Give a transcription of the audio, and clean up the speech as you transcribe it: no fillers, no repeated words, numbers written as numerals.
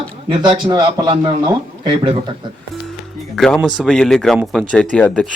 ನಿರ್ದಾಕ್ಷಿಣ್ಯ ಆ ಫಲಾನುಭವಿಗಳನ್ನ ನಾವು ಕೈ ಬಿಡಬೇಕಾಗ್ತದೆ. ಗ್ರಾಮ ಸಭೆಯಲ್ಲಿ ಗ್ರಾಮ ಪಂಚಾಯಿತಿ ಅಧ್ಯಕ್ಷ.